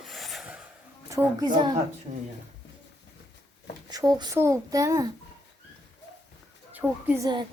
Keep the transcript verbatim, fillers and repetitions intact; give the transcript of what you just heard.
Çok güzel. Kapat şunu ya. Çok soğuk değil mi? Çok güzel.